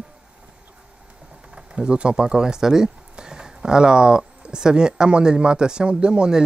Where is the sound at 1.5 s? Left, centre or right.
Centre.